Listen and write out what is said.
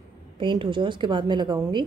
Paint हो जाए उसके बाद मैं लगाऊंगी।